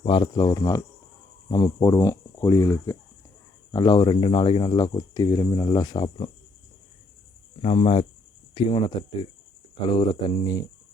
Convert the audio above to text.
வாரத்தில் ஒரு நாள் நம்ம போடுவோம் கோழிகளுக்கு. நல்லா ஒரு 2 நாளைக்கு நல்லா கொத்தி விரும்பி நல்லா சாப்பிடும். நம்ம தீவனத்தட்டு கழுவுற தண்ணி.